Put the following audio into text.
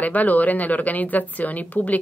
Valore nelle organizzazioni pubbliche.